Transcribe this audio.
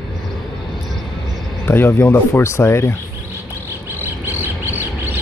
Tá aí o avião da Força Aérea.